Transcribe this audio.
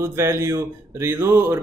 Value ReLU or.